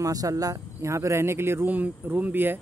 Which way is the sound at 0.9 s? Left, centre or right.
Right.